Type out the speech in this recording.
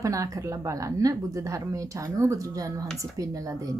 කල්පනා කරලා බලන්න බුද්ධ ධර්මයට අනුව බුදුරජාණන් වහන්සේ පෙන්නලා දෙන්නේ.